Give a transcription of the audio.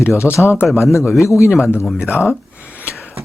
들여서 상한가를 만든 거예요. 외국인이 만든 겁니다.